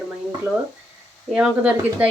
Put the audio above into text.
మా ఇంట్లో. ఏ వంక దొరికిద్దా?